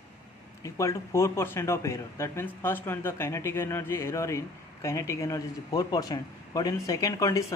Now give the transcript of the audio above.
equal to 4% of error. That means first one, the kinetic energy error in kinetic energy is 4%, but in second condition.